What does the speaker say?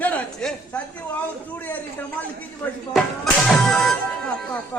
என்னடாச்சு? சத்தி ஓவர் சூடு ஏறிட்ட மாதிரி கீச்சு போச்சு.